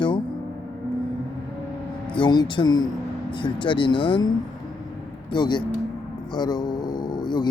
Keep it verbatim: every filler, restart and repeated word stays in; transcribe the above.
용천 혈자리는 여기 바로 여기.